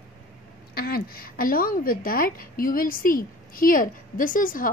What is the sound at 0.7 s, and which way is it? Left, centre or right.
Speech, left.